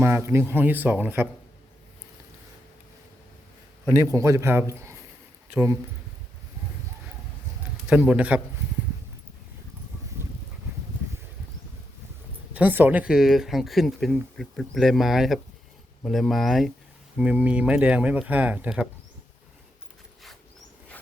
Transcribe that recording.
มาตรงนี้ห้องที่สองนะครับ วันนี้ผมก็จะพา ชม ชั้นบนนะครับ ชั้นสองนี่คือทางขึ้นเป็นบันไดไม้ครับ บันไดไม้มีไม้แดงไม้มะค่านะครับ